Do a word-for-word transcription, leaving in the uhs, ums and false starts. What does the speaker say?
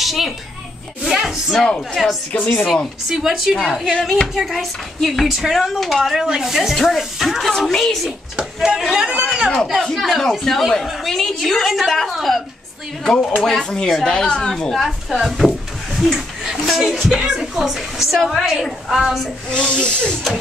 Sheep. Yes. No, yes. Leave it alone. See, see what you do? Here, let me, here, guys. You you turn on the water like this. Turn it. That's amazing. No, no, no, no, no, no, No, keep- no, keep no, no. away. We need you in the bathtub. Go away from here. That is evil. Bathtub. Be careful. So, all right. Um.